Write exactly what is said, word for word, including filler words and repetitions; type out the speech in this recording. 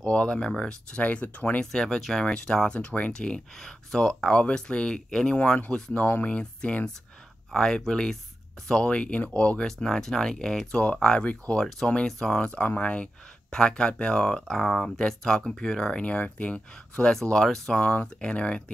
All the members. Today is the twenty-seventh of January two thousand twenty. So obviously anyone who's known me since I released solely in August nineteen ninety-eight, so I record so many songs on my Packard Bell um, desktop computer and everything. So there's a lot of songs and everything.